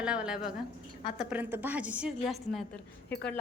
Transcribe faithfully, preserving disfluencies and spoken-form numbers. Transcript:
लावलाय बघा. आतापर्यंत भाजी शिजली असती नाही तर इकडला.